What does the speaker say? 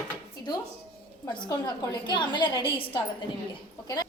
ಇದು ಮಡ್ಸ್ಕೊಂಡು ಹಾಕೊಳ್ಳಿಕ್ಕೆ. ಆಮೇಲೆ ರೆಡಿ ಇಷ್ಟ ಆಗುತ್ತೆ ನಿಮಗೆ, ಓಕೆನಾ?